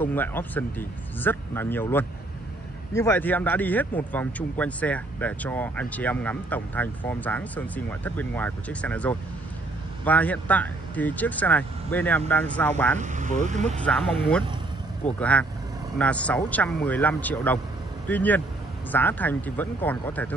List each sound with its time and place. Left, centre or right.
0.0 s a man's voice: centre
13.0 s speech: right
13.8 s a man's voice: centre
15.1 s a man's voice: centre